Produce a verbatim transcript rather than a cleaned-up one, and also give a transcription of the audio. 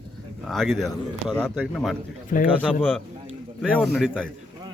ಆಗಿದೆ ಅದು. ಸೊ ಅದಾದ ತಕ್ಷಣ ಮಾಡ್ತೀವಿ. Because of flyover ನಡೀತಾ ಇದೆ.